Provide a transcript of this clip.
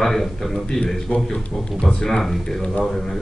Varie alternative e sbocchi occupazionali che la laurea in